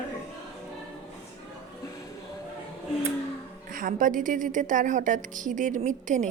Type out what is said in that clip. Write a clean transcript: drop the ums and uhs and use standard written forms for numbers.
হাম্পা দিতে দিতে তার হঠাৎ খিদের মিথ্যে।